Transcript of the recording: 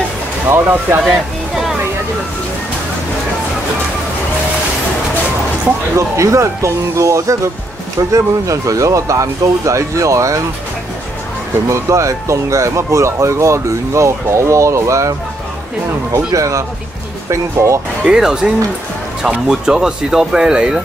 好，等我試下先。栗子都係凍嘅喎，即係佢基本上除咗個蛋糕仔之外咧，全部都係凍嘅，咁啊配落去嗰個暖嗰個火鍋度咧，嗯，好正啊！冰火。咦，頭先沉沒咗個士多啤梨咧？